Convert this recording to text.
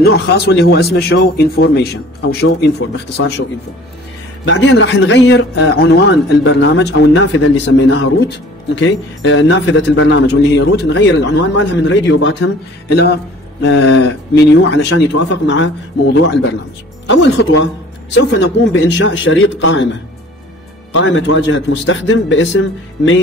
نوع خاص واللي هو اسمه show information أو show info، باختصار show info. بعدين راح نغير عنوان البرنامج أو النافذة اللي سميناها root. okay، نافذة البرنامج واللي هي root، نغير العنوان مالها من radio button إلى منيو علشان يتوافق مع موضوع البرنامج. أول خطوة سوف نقوم بانشاء شريط قائمة واجهه مستخدم باسم.